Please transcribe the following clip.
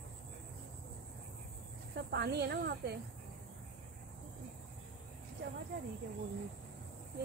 सब पानी है ना वहाँ पे। आवाज आ रही है क्या बोलने?